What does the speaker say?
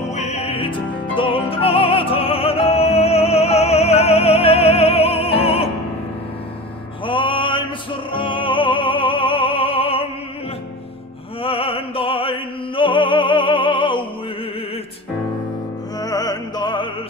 It don't matter now. I'm strong, and I know it, and I'll